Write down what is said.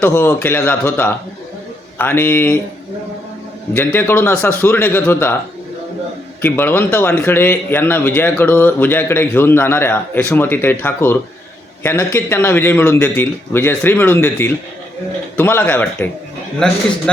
हो केला जात होता आणि जनतेकडून असा सूर निघत होता की बळवंत वानखडे यांना विजयाकडे घेऊन जाणाऱ्या यशोमतीताई ठाकूर ह्या नक्कीच त्यांना विजय मिळवून देतील, विजयश्री मिळवून देतील. तुम्हाला काय वाटते? नक्कीच.